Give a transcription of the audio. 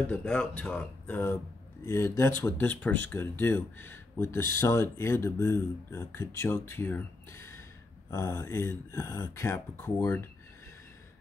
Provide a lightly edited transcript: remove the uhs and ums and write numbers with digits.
The mountaintop. And that's what this person's going to do with the sun and the moon conjunct here in Capricorn.